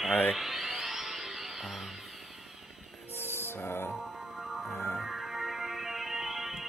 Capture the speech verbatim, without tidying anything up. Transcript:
I, um, it's, uh, uh.